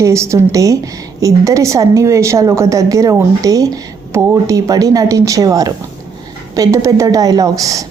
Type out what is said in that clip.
చేస్తుంటే ఇద్దరి సన్నివేశాలు ఒక దగ్గర ఉంటే పోటీ పడి నటించేవారు. పెద్ద పెద్ద డైలాగ్స్.